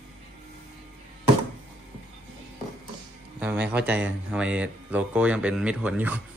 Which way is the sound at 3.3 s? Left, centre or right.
Centre.